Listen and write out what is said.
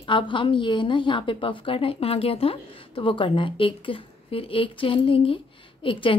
अब हम ये ना यहाँ पे पफ का टाइम आ गया था तो वो करना है। एक फिर एक चैन लेंगे, एक चैन।